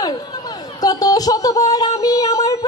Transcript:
কত শতবার আমি আমার।